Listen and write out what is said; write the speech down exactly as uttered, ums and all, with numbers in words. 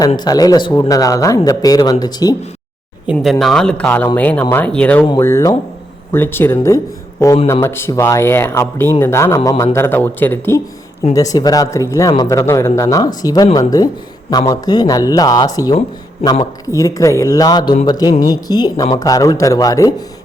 தன் தலையில் சூடினதால தான் இந்த பேர் வந்துச்சு. இந்த நாலு காலமே நம்ம இரவு முள்ளும் முழிச்சிருந்து ஓம் நமக் சிவாய அப்படின்னு தான் நம்ம மந்திரத்தை உச்சரித்து இந்த சிவராத்திரியில் நம்ம விரதம் இருந்தோன்னா சிவன் வந்து நமக்கு நல்ல ஆசையும் நமக்கு இருக்கிற எல்லா துன்பத்தையும் நீக்கி நமக்கு அருள் தருவார்.